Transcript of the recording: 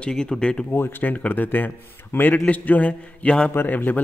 तो डेट वो एक्सटेंड कर देते हैं। मेरिट लिस्ट जो है यहाँ पर अवेलेबल।